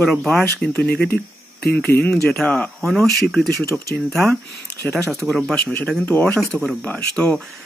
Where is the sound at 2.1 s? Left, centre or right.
Centre.